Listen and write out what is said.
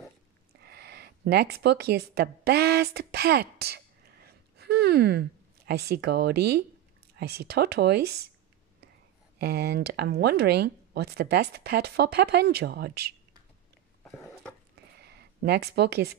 Next book is The Best Pet. I see Goldie, I see Tortoise, and I'm wondering what's the best pet for Peppa and George. Next book is